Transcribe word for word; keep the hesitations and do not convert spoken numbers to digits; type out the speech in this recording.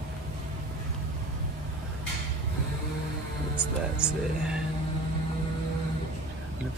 What's that say?